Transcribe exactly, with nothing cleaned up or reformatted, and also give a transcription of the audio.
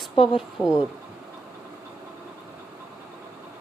Power four.